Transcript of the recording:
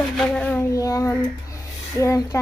बना रही है हम।